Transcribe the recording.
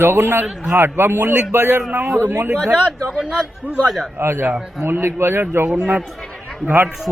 জগন্নাথ ঘাট বা মল্লিক বাজার নাম হতো, মল্লিক ঘাট, জগন্নাথ ফুল বাজার। আচ্ছা, মল্লিক বাজার জগন্নাথ ঘাট।